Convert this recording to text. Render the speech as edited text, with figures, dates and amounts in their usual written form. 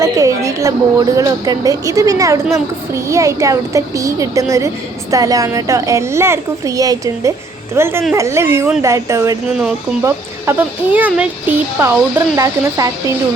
ഒക്കെ എഴുതിയിട്ടുള്ള ബോർഡുകളൊക്കെ ഉണ്ട്. ഇത് പിന്നെ അവിടുന്ന് നമുക്ക് ഫ്രീ ആയിട്ട് അവിടുത്തെ ടീ കിട്ടുന്നൊരു സ്ഥലമാണ് കേട്ടോ. എല്ലാവർക്കും ഫ്രീ ആയിട്ടുണ്ട്. അതുപോലെ തന്നെ നല്ല വ്യൂ ഉണ്ടായിട്ടോ ഇവിടുന്ന് നോക്കുമ്പോൾ. അപ്പം ഇനി നമ്മൾ ടീ പൗഡർ ഉണ്ടാക്കുന്ന ഫാക്ടറീന്റെ.